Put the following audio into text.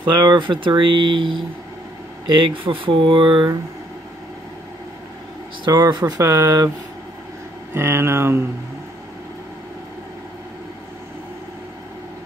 Flower for 3, egg for 4, star for 5, and